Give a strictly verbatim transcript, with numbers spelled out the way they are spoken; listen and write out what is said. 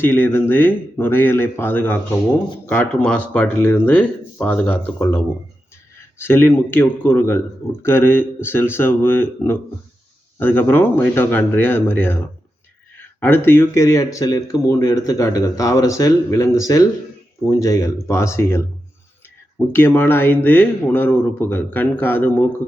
இருந்து நுரையீரலை பாதுகாக்கவும் காற்று மாசுபாட்டிலிருந்து பாதுகாத்து கொள்ளவும். செல்லின் முக்கிய உட்கூறுகள் உட்கரு, செல் சவ்வு, அதுக்கப்புறம் மைட்டோகாண்ட்ரியா, அது மாதிரி அதெல்லாம். அடுத்து யூகேரியாட் செல்லிற்கு மூன்று எடுத்துக்காட்டுகள்: தாவர செல், விலங்கு செல், பூஞ்சைகள், பாசிகள். முக்கியமான ஐந்து உணர்வு உறுப்புகள்: கண், காது, மூக்கு.